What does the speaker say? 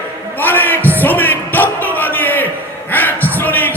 মালিক শ্রমিক দ্বন্দ্ব বাদিয়ে এক শ্রমিক।